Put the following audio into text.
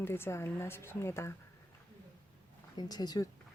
되지 않나 싶습니다. 제주.